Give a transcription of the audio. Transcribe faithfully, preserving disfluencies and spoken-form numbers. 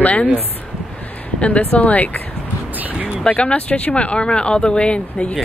Lens, and this one like, like I'm not stretching my arm out all the way, and you